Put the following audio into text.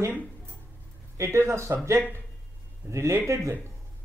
Him, it is a subject related with.